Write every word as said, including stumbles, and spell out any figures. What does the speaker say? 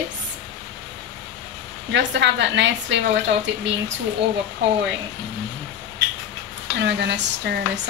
Just to have that nice flavor without it being too overpowering. Mm-hmm. And we're gonna stir this.